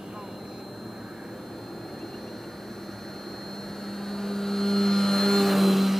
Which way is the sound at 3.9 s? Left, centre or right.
Centre.